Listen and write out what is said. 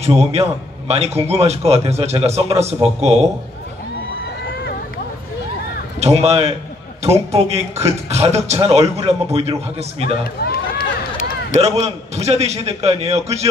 좋으면 많이 궁금하실 것 같아서 제가 선글라스 벗고 정말 돈복이 가득 찬 얼굴을 한번 보여드리도록 하겠습니다. 여러분 부자 되셔야 될 거 아니에요, 그죠?